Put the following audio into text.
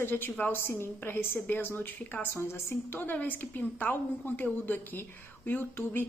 De ativar o sininho para receber as notificações. Assim, toda vez que pintar algum conteúdo aqui, o YouTube